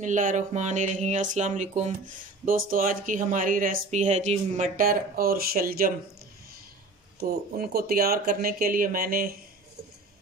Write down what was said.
बिस्मिल्लाहिर्रहमानिर्रहीम। अस्सलाम वालेकुम दोस्तों, आज की हमारी रेसिपी है जी मटर और शलजम। तो उनको तैयार करने के लिए मैंने